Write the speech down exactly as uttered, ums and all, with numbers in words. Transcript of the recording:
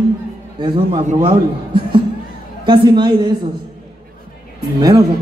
Eso es más probable. Casi no hay de esos. Menos.